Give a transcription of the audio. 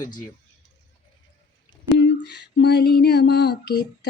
ചെയ്യും. മലിനമാക്കി.